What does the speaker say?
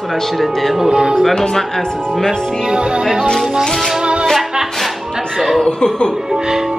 What I should have did. Hold on, because I know my ass is messy with the edges. So.